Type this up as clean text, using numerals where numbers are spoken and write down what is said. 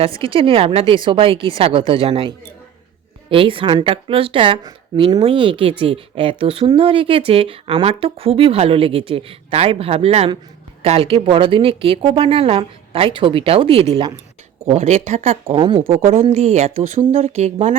কিচেনে আপনাদের সবাইকে স্বাগত জানাই। এই সান্টা ক্লজটা মৃন্ময়ী এঁকেছে, এত সুন্দর এঁকেছে, আমার তো খুবই ভালো লেগেছে। তাই ভাবলাম কালকে বড়দিনে কেকও বানালাম, তাই ছবিটাও দিয়ে দিলাম। ঘরে থাকা কম উপকরণ দিয়ে এত সুন্দর কেক বানা।